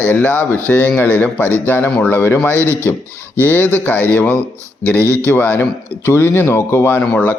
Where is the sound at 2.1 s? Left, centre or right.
Left.